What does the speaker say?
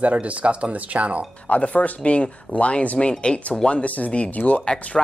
That are discussed on this channel. The first being Lionsmane 8-to-1. This is the dual extract.